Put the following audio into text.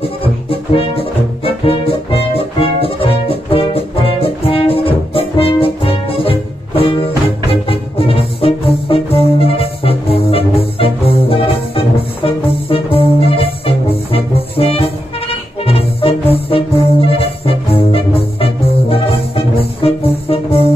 (no speech)